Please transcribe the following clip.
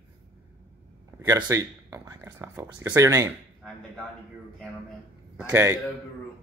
You gotta say, oh my God, it's not focused. You gotta say your name. I'm the Gandhi Guru cameraman. Okay. I'm the Guru.